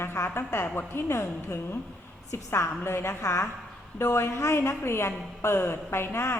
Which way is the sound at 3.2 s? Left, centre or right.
Left.